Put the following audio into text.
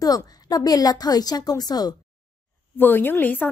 Tượng, đặc biệt là thời trang công sở. Với những lý do.